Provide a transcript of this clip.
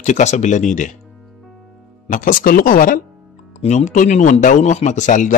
Ci kaso bi la ñuy dee, ndax parce que lu ko waral, ñoom tooñun woon, daawuñu wax Macky Sall.